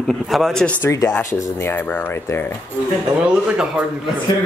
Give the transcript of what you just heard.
How about just 3 dashes in the eyebrow right there? I want to look like a hardened criminal.